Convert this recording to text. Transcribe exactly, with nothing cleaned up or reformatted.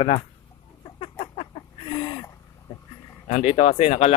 Na. Nandito kasi nakala.